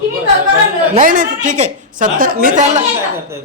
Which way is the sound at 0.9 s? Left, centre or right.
Right.